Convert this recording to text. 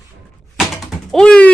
Oy.